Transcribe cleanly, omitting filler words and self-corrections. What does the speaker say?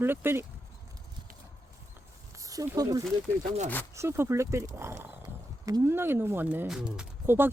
블랙베리. 블랙베리 장난 아니야. 슈퍼 블랙베리. 와, 겁나게 넘어왔네. 응. 호박.